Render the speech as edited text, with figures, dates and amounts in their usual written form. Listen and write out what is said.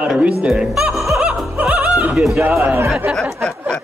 A rooster. Good job.